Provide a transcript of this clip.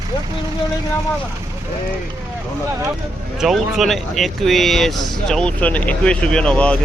1421, 1421 રૂપિયાનો ભાવ છે.